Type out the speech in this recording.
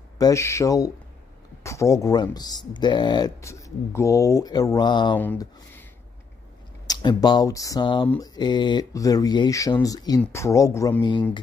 Special programs that go around about some variations in programming.